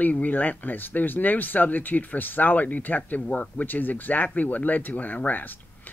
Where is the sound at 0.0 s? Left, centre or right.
Left.